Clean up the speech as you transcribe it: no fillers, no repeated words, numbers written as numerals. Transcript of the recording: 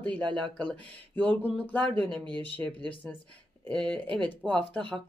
Ile alakalı yorgunluklar dönemi yaşayabilirsiniz. Evet, bu hafta haklı.